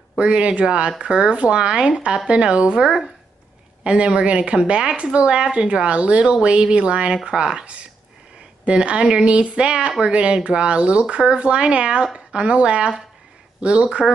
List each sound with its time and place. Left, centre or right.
0.2 s speech: right
8.6 s speech: right
13.8 s speech: centre